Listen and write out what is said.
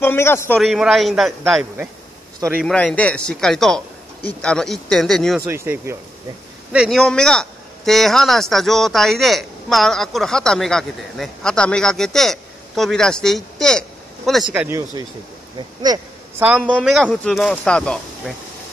本目がストリームラインダイブね。ストリームラインでしっかりと1点で入水していくようにね。で、2本目が手離した状態で、まあ、これ旗めがけてね、旗めがけて飛び出していって、ほんでしっかり入水していくね。で、3本目が普通のスタート。ね。